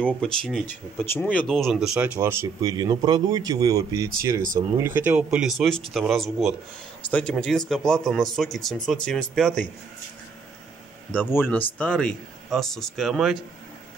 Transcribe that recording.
Его починить. Почему я должен дышать вашей пылью? Ну продуйте вы его перед сервисом, ну или хотя бы пылесосьте там раз в год. Кстати, материнская плата на сокет 775, довольно старый, асовская мать.